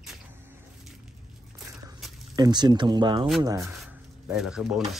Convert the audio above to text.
Em xin thông báo là đây là cái bonus.